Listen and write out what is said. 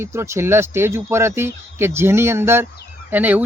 મિત્રો છેલ્લા સ્ટેજ ઉપર હતી કે જેની અંદર એને એવું.